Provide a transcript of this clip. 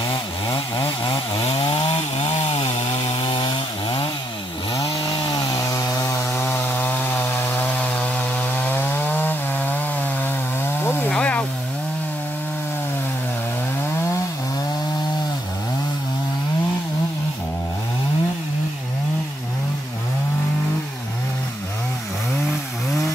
Bốn gì nổi không?